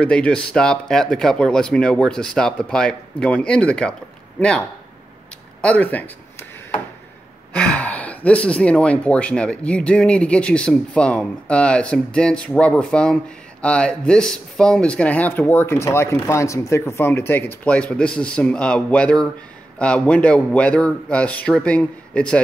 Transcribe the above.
They just stop at the coupler. It lets me know where to stop the pipe going into the coupler. Now, other things. This is the annoying portion of it. You do need to get you some foam, some dense rubber foam. This foam is going to have to work until I can find some thicker foam to take its place, but this is some window weather stripping. It's a